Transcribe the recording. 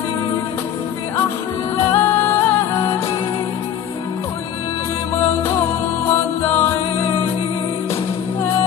في أحلامي كل ما غمض عيني.